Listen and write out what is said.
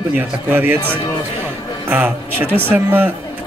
A takové věci. A četl jsem.